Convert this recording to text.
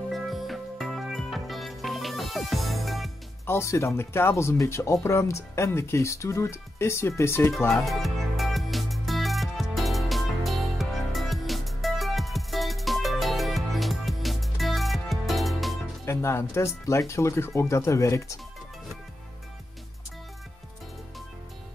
Als je dan de kabels een beetje opruimt en de case toedoet, is je PC klaar. En na een test blijkt gelukkig ook dat hij werkt.